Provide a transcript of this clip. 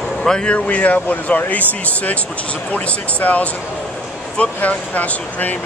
Right here we have what is our AC6, which is a 46,000 foot-pound capacity crane.